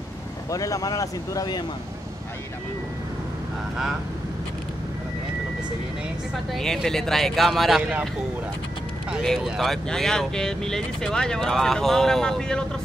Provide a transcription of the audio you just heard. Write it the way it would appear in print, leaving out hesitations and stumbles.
Pone la mano en la cintura bien, mano. Ahí la mano. Ajá. Bueno, mi gente, lo que se viene es... Mi gente, le traje cámara. La pura. Le gustaba el cuero. Ya, que mi lady se vaya, vamos a hacer una hora más, pide el otro.